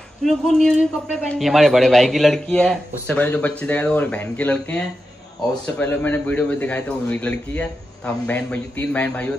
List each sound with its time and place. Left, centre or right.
0.2 s a man's voice: centre